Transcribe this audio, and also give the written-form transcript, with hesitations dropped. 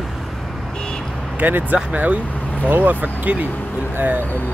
كانت زحمة قوي، فهو فكلي.